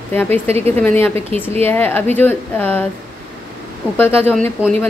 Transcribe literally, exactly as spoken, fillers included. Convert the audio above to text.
तो यहाँ पे इस तरीके से मैंने यहाँ पे खींच लिया है। अभी जो ऊपर का जो हमने पोनी बना।